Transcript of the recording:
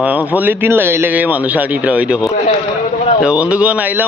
Polythene লাগাই লাগাই মানুষ আটিতরা, ওই দেখো। তো বন্ধুগণ, আইলাম।